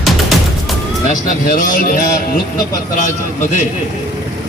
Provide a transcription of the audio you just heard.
National Herald ह्या वृत्तपत्रामध्ये.